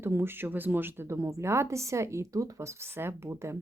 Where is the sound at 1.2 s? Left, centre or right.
Right.